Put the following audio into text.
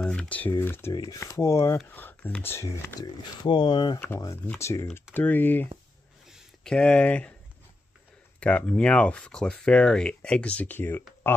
1, 2, 3, 4. 1, 2, 3, 4. 1, 2, 3. Okay. Got Meowth, Clefairy, Exeggcute.